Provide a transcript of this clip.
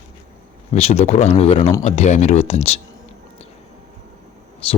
വിശുദ്ധ ഖുർആൻ വിവരണം അധ്യായം 25.